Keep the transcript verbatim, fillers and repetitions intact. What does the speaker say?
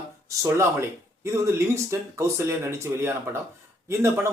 சொல்லாமலே. இது வந்து லிவிங்ஸ்டன், கௌசல்யா நடித்து வெளியான படம். இந்த படம்.